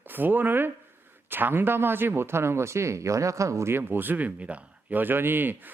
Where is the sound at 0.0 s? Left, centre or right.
Right.